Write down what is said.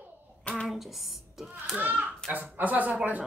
And just stick in. ଆସ ଆସ ଆସ, ପଳେଇ ଆସ।